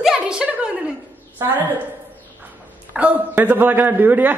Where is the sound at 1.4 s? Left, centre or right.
Right.